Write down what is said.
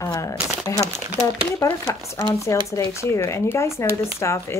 I have the peanut butter cups are on sale today too. And you guys know this stuff.